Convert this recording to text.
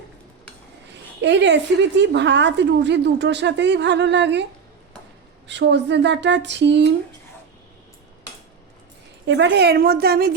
এই রেসিপিটি ভাত রুটি দুটোর সাথেই ভালো লাগে। সজনে ডাঁটা, ছিম। এবারে এর মধ্যে আমি